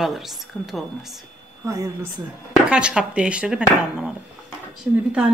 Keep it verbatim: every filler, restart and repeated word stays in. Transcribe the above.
Alırız. Sıkıntı olmaz. Hayırlısı. Kaç kap değiştirdi ben de anlamadım. Şimdi bir tane.